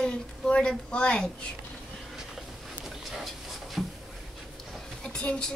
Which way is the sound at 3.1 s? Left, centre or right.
Centre.